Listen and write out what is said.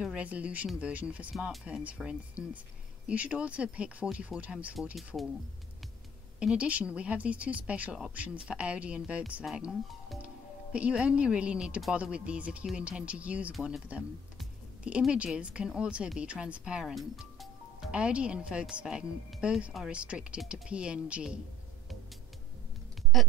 Resolution version for smartphones, for instance, you should also pick 44 x 44. In addition, we have these two special options for Audi and Volkswagen, but you only really need to bother with these if you intend to use one of them. The images can also be transparent. Audi and Volkswagen both are restricted to PNG. At